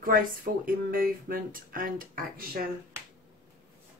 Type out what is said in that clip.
Graceful in movement and action.